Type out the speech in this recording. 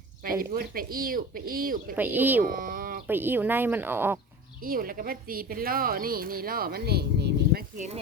ไปพูดไปอิ่ว ไปอิ่ว ไปอิ่ว ไปอิ่วในมันออก อิ่วแล้วก็มาตีเป็นล้อ นี่ นี่ล้อมันนี่ นี่ นี่มาเข็น